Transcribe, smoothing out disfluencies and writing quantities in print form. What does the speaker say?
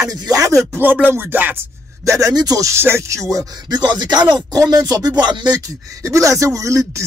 And if you have a problem with that, then they need to check you well. Because the kind of comments some people are making, it be like say we really